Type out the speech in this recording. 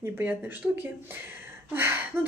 Непонятные штуки. Ну,